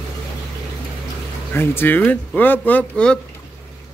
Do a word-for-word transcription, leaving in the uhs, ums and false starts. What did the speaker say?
How you doing? Up, up, up.